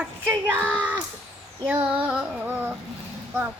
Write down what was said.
Yo.